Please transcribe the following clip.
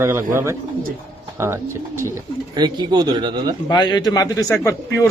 টাকা লাগবে, হ্যাঁ ভাই? জি। আচ্ছা ঠিক আছে। এটা কি কবুতর এটা দাদা? ভাই এটা মাদিটা হচ্ছে একবার পিওর।